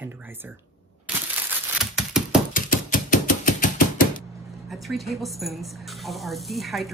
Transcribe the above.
Tenderizer. Add 3 tablespoons of our dehydrated.